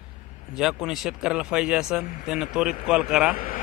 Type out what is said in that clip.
ज्या कोणी शेतकऱ्याला पाहिजे असेल त्यांना त्वरित कॉल करा.